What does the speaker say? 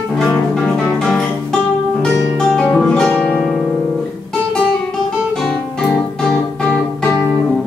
(no speech)